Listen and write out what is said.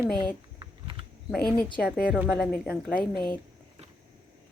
Mainit siya pero malamig ang climate.